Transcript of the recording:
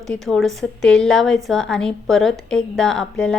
ती थोडंसं तेल लावायचं आणि परत एकदा आपल्याला.